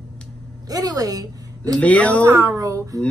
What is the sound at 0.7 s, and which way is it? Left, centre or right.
A woman's voice, right.